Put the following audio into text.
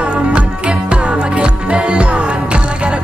Ma che va, ma che bella.